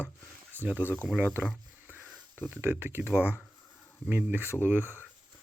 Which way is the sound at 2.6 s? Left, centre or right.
Right.